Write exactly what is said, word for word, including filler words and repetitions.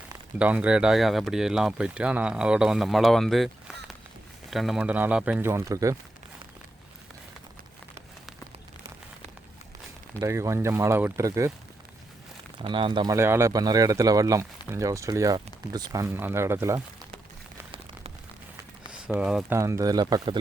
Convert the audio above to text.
Down great ஆகி அது அப்படியே இல்லாமல் போயிட்டு. ஆனால் அதோட வந்த மழை வந்து ரெண்டு மூணு நாளாக பெஞ்சு கொண்டிருக்கு. இன்றைக்கு கொஞ்சம் மழை விட்டுருக்கு. ஆனால் அந்த மழையால் இப்போ நிறைய இடத்துல வெள்ளம், இங்கே ஆஸ்திரேலியா பிரிஸ்பேன் அந்த இடத்துல. ஸோ அதைத்தான் இந்த இதில் பக்கத்தில்.